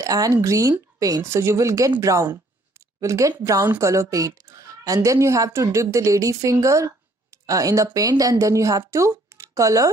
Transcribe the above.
And green paint. So you will get brown. Will get brown color paint. And then you have to dip the lady finger in the paint, and then you have to color.